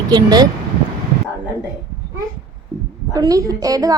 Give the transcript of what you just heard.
ഉണ്ട്. ഉണ്ണി ഏത്?